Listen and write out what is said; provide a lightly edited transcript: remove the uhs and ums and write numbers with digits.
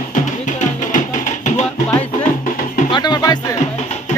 अभी कराएंगे 22 से। वार्ड नंबर 22 से।